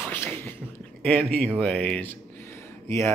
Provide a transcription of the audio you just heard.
Anyways, yeah,